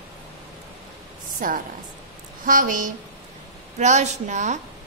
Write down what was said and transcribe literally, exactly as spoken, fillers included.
સરસ. હવે પ્રશ્ન.